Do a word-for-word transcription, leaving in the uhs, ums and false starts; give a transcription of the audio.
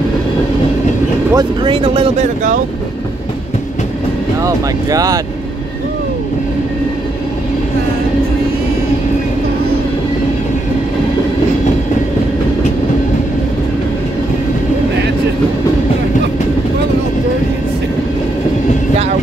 Was green a little bit ago. Oh my God. Imagine. Yeah,